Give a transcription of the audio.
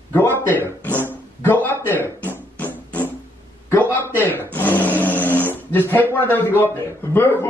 Go up there. Go up there. Go up there. Just take one of those and go up there.